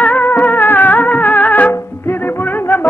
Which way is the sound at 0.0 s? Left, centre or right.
Left.